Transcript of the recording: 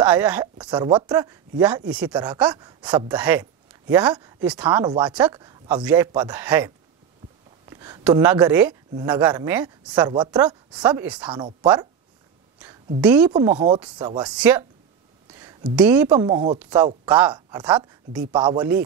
आया है सर्वत्र, यह इसी तरह का शब्द है, यह स्थानवाचक अव्यय पद है। तो नगरे नगर में, सर्वत्र सब स्थानों पर, दीप महोत्सवस्य दीप महोत्सव का अर्थात दीपावली।